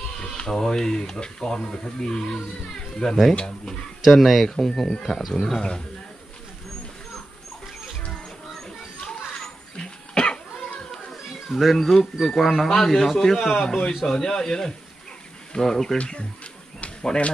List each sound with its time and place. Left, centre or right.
0.5 s speech: centre
4.0 s speech: centre
9.4 s cough: left
11.5 s speech: centre
16.0 s speech: left